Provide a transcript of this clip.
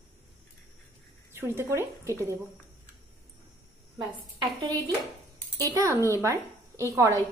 ছুরিতে করে কেটে দেব। ব্যাস, একটা রেডি। এটা আমি এবার এই কড়াই।